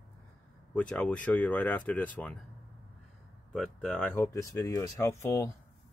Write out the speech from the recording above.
which I will show you right after this one. But I hope this video is helpful.